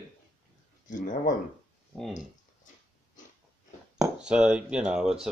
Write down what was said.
Didn't have one. So, you know, it's a